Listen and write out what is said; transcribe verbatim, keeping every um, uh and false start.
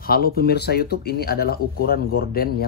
Halo pemirsa YouTube, ini adalah ukuran gorden yang